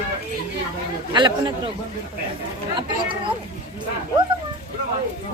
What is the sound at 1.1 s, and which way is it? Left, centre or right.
Speech, centre.